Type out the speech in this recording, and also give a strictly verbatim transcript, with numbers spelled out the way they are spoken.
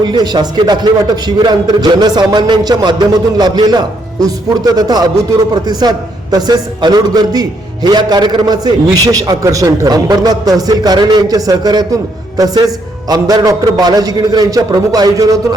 विनामूल्य शासकीय दाखले वाटप शिबिरांतर्गत जनसामान्यांच्या माध्यमातून लाभलेला उत्स्फूर्त तथा अभूतपूर्व प्रतिसाद तसेच अलोट गर्दी हे या कार्यक्रमाचे विशेष आकर्षण ठरले. अंबरनाथ तहसील कार्यालय यांच्या सहकार्यातून तसेच आमदार डॉक्टर बालाजी किणीकर यांच्या प्रमुख आयोजनातून.